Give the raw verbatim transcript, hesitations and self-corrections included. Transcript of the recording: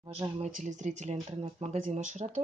Уважаемые телезрители интернет-магазина Широта.